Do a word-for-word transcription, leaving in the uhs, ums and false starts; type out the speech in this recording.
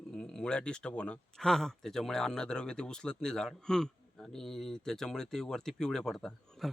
मुळ्या डिस्टर्ब होणं, हां हां त्याच्यामुळे अन्नद्रव्य ते उचलत नाही झाड हं. आणि त्याच्यामुळे ते वरती पिवळे पडतात.